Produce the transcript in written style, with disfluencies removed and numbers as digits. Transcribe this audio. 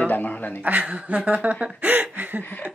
ডাঙৰ হ'লা নেকি?